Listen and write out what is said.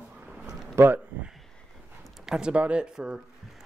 But that's about it for